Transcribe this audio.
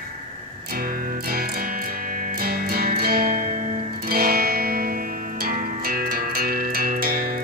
(no speech)